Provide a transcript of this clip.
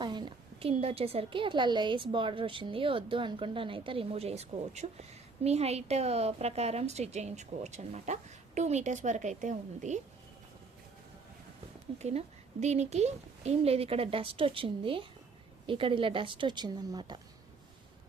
పైన కింద వచ్చేసరికి అట్లా లేస్ బార్డర్ వచ్చింది. వద్దు అనుకుంటానైతే రిమూవ్ చేసుకోవచ్చు. మీ హైట్ ప్రకారం స్టిచ్ చేయించుకోవచ్చు అనమాట. 2 మీటర్స్ వరకు అయితే ఉంది. ఓకేనా? దీనికి ఏం లేదు, ఇక్కడ డస్ట్ వచ్చింది, ఇక్కడ ఇలా డస్ట్ వచ్చింది అనమాట.